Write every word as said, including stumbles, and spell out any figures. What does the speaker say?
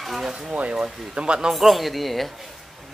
Punya semua ya wifi. Tempat nongkrong jadinya ya.